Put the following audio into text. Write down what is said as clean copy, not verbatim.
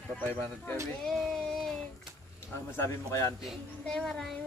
Pa 500 Kirby. Yay! Ano masabi mo kay auntie? Te, maraming.